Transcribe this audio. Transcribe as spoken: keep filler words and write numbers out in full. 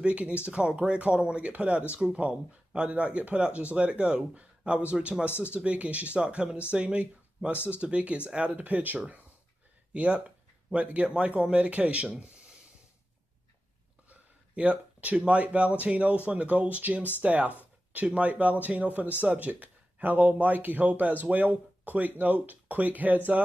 Vicky needs to call Greg Carter when I get put out of this group home. I did not get put out, just let it go. I was rude to my sister Vicky and she stopped coming to see me. My sister Vicky is out of the picture. Yep. Went to get Mike on medication. Yep. To Mike Valentino from the Gold's Gym staff. To Mike Valentino from the subject. Hello, Mike. You hope as well. Quick note, quick heads up.